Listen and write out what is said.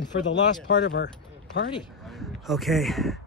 For the last part of our party. Okay.